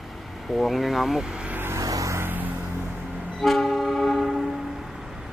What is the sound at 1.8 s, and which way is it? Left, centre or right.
Vehicle, right.